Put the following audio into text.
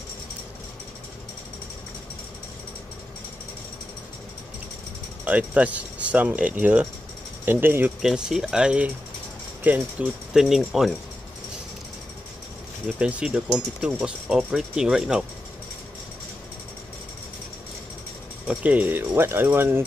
I touch some at here, and then you can see I can to turning on. You can see the computer was operating right now. Okay, what I want